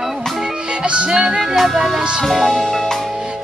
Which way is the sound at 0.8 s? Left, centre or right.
Right.